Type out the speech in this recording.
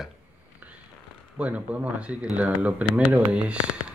Bueno, podemos decir que lo primero es